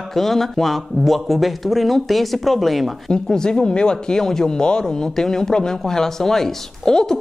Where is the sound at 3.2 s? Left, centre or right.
Centre.